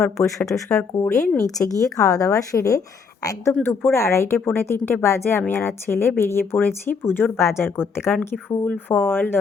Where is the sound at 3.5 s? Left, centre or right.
Left.